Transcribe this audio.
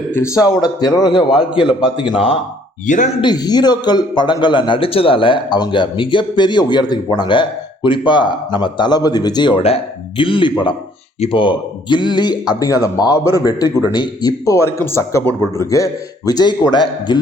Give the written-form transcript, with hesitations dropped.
த்ரிஷாவோட திரையுலக வாழ்க்கையில் பார்த்தீங்கன்னா இரண்டு ஹீரோக்கள் படங்களை நடித்ததால் அவங்க மிகப்பெரிய உயரத்துக்கு போனாங்க. குறிப்பாக நம்ம தளபதி விஜயோட கில்லி படம். இப்போது கில்லி அப்படிங்கிற அந்த மாபெரும் வெற்றி கூட்டணி இப்போ வரைக்கும் சக்க போட்டு போட்டுருக்கு. விஜய் கூட கில்லி.